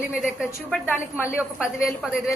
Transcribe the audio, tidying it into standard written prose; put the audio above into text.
మీద ఎక్కచ్చు. బట్ దానికి మళ్ళీ ఒక 10,000 15,000.